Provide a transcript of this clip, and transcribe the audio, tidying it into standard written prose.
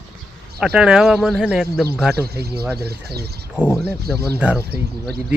અટાણે હવામાન છે ને એકદમ ઘાટું થઈ ગયું, વાદળ થઈ ફૂલ એકદમ અંધારું થઈ ગયું હજી.